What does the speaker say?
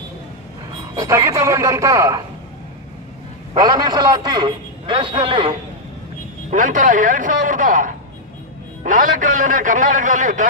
ಸ್ಥಗಿತಗೊಂಡಂತ ಒಳ ಮೀಸಲಾತಿ ದೇಶದಲ್ಲಿ ನಂತರ 2004ರಲ್ಲೇ ಕರ್ನಾಟಕದಲ್ಲಿ.